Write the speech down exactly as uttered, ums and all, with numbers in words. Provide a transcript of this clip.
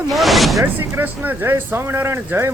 Morning, Jay Shri Krishna, Jay Swaminarayan, Jay.